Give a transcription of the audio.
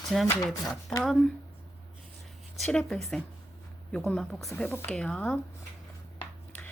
지난주에 배웠던 7의 뺄셈 요것만 복습해 볼게요.